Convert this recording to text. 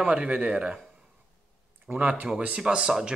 Andiamo a rivedere un attimo questi passaggi.